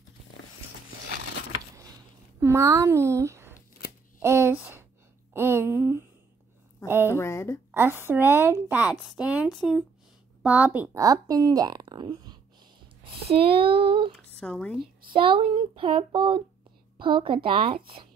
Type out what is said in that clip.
Mommy is in a thread that's dancing, bobbing up and down. Sue sewing purple polka dots.